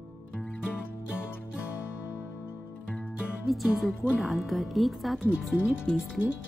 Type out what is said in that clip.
सभी चीज़ों को डालकर एक साथ मिक्सी में पीस लें।